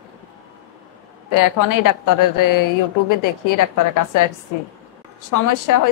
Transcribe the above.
তো এখন এই ডাক্তারের ইউটিউবে দেখি ডাক্তারের কাছে আসছি। সমস্যা।